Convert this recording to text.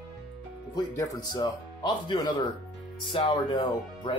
Complete difference though. I'll have to do another sourdough bread.